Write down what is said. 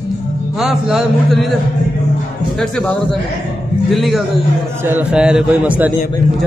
हाँ फिलहाल मूड तो नहीं था, सेट से भाग रहा था मैं, दिल नहीं करता। चल खैर कोई मसला नहीं है भाई मुझे।